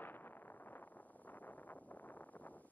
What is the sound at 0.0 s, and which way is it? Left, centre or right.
Wind noise, left.